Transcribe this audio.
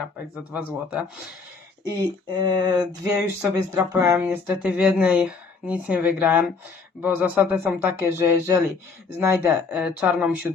Drapek za 2 złote. I dwie już sobie zdrapałem, niestety w jednej nic nie wygrałem, bo zasady są takie, że jeżeli znajdę czarną siódemkę,